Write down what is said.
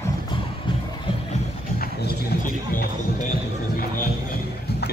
Once again, kicking off for the Panthers will be 98.